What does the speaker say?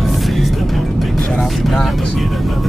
Shout out to Knox.